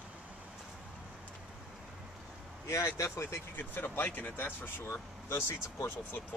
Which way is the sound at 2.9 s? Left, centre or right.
Left.